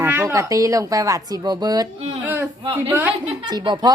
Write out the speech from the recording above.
ปกติลงไปวัดสิบ่เบิด เออสิเบิร์ด สิบ่พอ